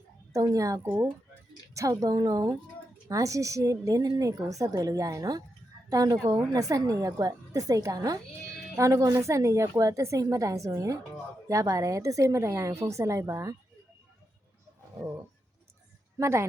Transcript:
39 6 3လုံး588 422ကိုဆက်သွယ်လို့ရတယ်နော်တောင်ဒဂုံ22ရပ်ကွက်သစ်ဆိမ့်ကနော်တောင်ဒဂုံ22ရပ်ကွက်သစ်ဆိမ့်မှတ်တိုင်ဆိုရင်ရပါတယ်သစ်ဆိမ့်မှတ်တိုင်ရရင်ဖုန်းဆက်လိုက်ပါ။ဟိုမှတ်တိုင်။